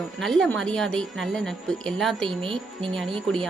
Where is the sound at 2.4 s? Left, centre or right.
Right.